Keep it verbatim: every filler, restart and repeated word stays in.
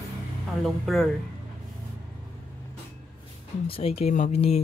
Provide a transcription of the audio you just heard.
អស់លងព្រិលស្អីគេមកវិនី។